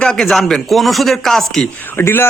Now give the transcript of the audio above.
আগে জানবেন কোন ওষুধের কাজ কি। ডিলার।